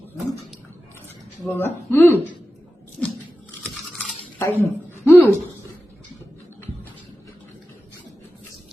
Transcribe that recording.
বাবা। খাইনি। হুম।